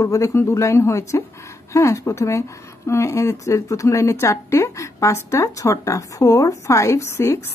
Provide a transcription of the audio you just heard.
করবো। দেখুন দু লাইন হয়েছে। হ্যাঁ, প্রথম লাইনে 4টে, 5টা, 6টা, 4 5 6।